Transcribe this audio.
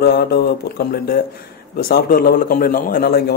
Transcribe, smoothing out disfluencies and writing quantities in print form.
Hardware complaint, இப்போ software லெவலில் complaint ஆகும் என்னால் இங்கே.